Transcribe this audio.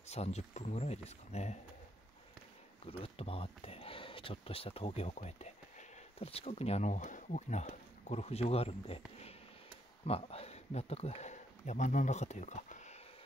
30分ぐらいですかね。ぐるっと回って、ちょっとした峠を越えて、ただ近くに大きなゴルフ場があるんで、まあ、全く山の中というか、